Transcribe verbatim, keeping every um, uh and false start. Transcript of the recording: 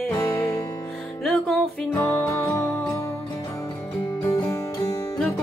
Le confinement. Le